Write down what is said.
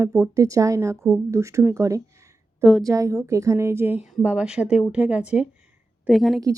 পড়তে চায় না, খুব দুষ্টুমি করে। তো যাই হোক, এখানে যে বাবার সাথে উঠে গেছে। তো এখানে কিছু।